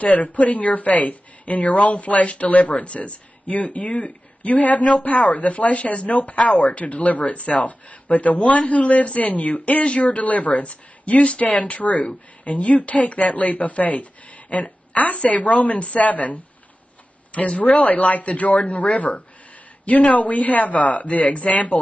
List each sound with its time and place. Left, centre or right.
0.0 s a woman's voice: left
17.6 s a woman's voice: left